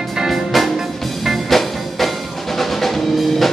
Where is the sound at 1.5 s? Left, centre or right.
Centre.